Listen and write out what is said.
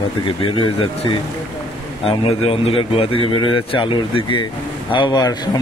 থেকে বের হয়ে যাচ্ছি আমরা, যে অন্ধকার গুহা থেকে বের হয়ে যাচ্ছি আলোর দিকে। আবার।